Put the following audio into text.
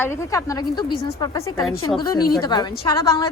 বাইরে থেকে আপনারা কিন্তু বিজনেস পারপাসে কালেকশনগুলো নিয়ে নিতে পারবেন সারা বাংলা।